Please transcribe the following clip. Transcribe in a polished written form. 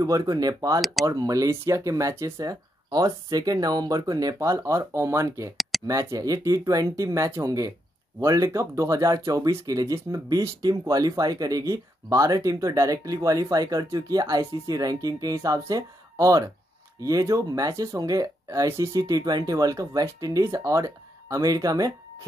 अक्टूबर को नेपाल और मलेशिया के मैचेस है और 2 नवंबर को नेपाल और ओमान के मैच है। ये T20 match होंगे वर्ल्ड कप 2024 के लिए, जिसमें 20 टीम क्वालिफाई करेगी। 12 टीम तो डायरेक्टली क्वालिफाई कर चुकी है आईसीसी रैंकिंग के हिसाब से। और ये जो मैचेस होंगे ICC T20 world cup West Indies और अमेरिका में।